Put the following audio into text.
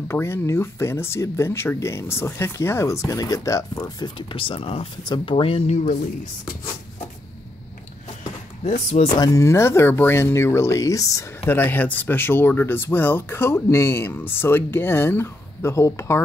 Brand new fantasy adventure game. So heck yeah, I was going to get that for 50% off. It's a brand new release. This was another brand new release that I had special ordered as well. Codenames. So again, the whole